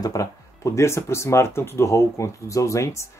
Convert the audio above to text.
Para poder se aproximar tanto do Raul quanto dos ausentes.